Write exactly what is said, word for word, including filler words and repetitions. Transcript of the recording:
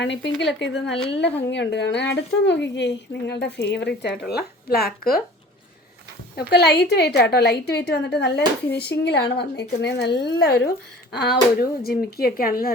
റാണി പിങ്കിലൊക്കെ ഇത് നല്ല ഭംഗിയുണ്ട് കാണാൻ. അടുത്ത നോക്കിക്കേ, നിങ്ങളുടെ ഫേവറേറ്റ് ആയിട്ടുള്ള ബ്ലാക്ക്. ഒക്കെ ലൈറ്റ് വെയിറ്റ് ആട്ടോ. ലൈറ്റ് വെയിറ്റ് വന്നിട്ട് നല്ലൊരു ഫിനിഷിങ്ങിലാണ് വന്നേക്കുന്നത്. നല്ലൊരു ആ ഒരു ജിമിക്കിയൊക്കെ ആണെങ്കിലും.